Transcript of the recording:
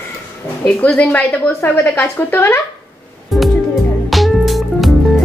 21 দিন বাড়িতে বসে থাকবে, তা কাজ করতে হবে না?